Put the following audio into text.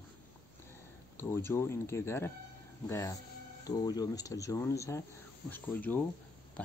तो जो इनके घर गया, तो जो मिस्टर जोन्स है उसको जो।